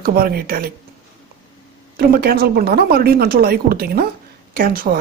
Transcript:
இருக்கு பாருங்கள் இட்டாலிக். திரும்ப கேன்சல் பண்ணுறோன்னா மறுபடியும் கண்ட்ரோல் ஐ கொடுத்தீங்கன்னா கேன்சல்.